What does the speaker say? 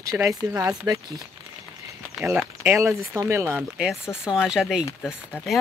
Tirar esse vaso daqui. Elas estão melando. Essas são as jadeitas, tá vendo?